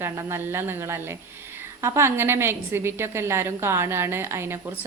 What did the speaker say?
കണ്ട നല്ല നീളല്ലേ. അപ്പോൾ അങ്ങനെ എക്സിബിറ്റൊക്കെ എല്ലാവരും കാണുകയാണ്. അതിനെക്കുറിച്ച്.